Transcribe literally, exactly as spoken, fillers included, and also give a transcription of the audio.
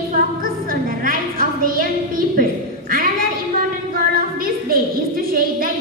Focuses on the rights of the young people. Another important goal of this day is to shape the